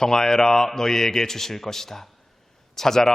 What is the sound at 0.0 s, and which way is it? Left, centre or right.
A man's voice, centre.